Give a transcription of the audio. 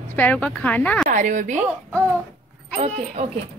Sparrow का खाना आ रहे हो अभी? Okay okay.